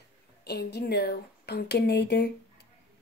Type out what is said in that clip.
And you know, Punkinator.